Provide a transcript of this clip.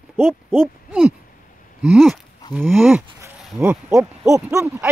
Hup, hup. Hup, hup.